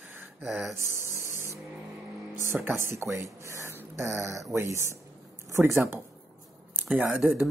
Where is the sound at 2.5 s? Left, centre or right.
Right.